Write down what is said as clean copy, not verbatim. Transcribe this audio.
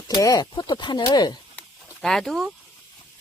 이렇게 포토판을 놔도.